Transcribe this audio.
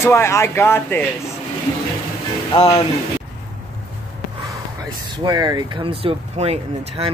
That's why I got this. I swear it comes to a point in the time.